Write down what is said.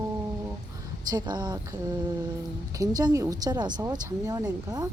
제가 굉장히 웃자라서 작년엔가.